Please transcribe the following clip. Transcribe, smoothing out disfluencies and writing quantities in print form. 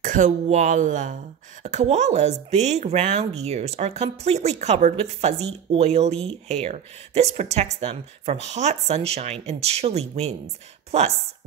Koala. A koala's big round ears are completely covered with fuzzy, oily hair. This protects them from hot sunshine and chilly winds. Plus,